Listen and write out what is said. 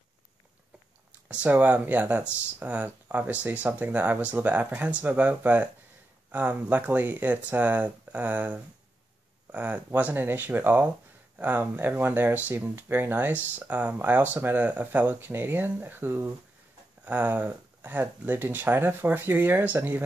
So yeah, that's obviously something that I was a little bit apprehensive about, but luckily it wasn't an issue at all. Everyone there seemed very nice. I also met a fellow Canadian who had lived in China for a few years, and he even